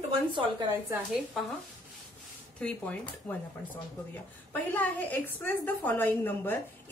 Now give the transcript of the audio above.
1 solve करायचं आहे. पहा, 3.1 आपण सॉल्व्ह करूया. पहिला आहे, express the following number.